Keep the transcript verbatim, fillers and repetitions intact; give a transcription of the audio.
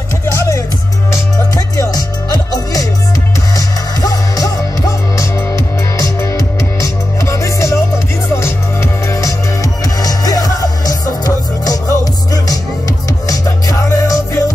Kennt ihr alle jetzt? Das kennt ihr. Alle, auch ihr jetzt. Komm, komm, komm. Ja, mal ein bisschen lauter, Dienstag. Wir haben uns auf Teufel komm raus geliebt. Dann kam er und wir